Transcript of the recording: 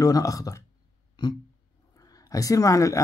لونها أخضر. هيصير معنا الآن.